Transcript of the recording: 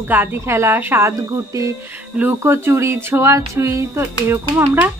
গাদি খেলা, সাতগুটি, লুকোচুরি, ছোঁয়াছুঁয়ি, তো এরকম আমরা।